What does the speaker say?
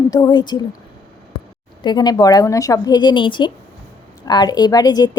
হয়েছিল। তো এখানে বড়াগুলো সব ভেজে নিয়েছি। আর এবারে যে